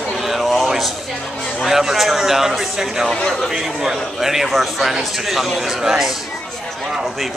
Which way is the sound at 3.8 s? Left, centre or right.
Centre.